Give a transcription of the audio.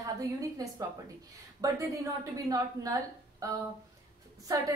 Have the uniqueness property, but they need not to be not null. Certain.